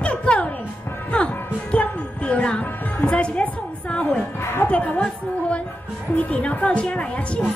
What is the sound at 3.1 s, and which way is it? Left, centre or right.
Speech, left.